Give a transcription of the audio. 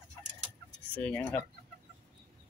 ชื่อหยังครับ